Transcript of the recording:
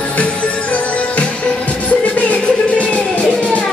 To the beat, to the beat.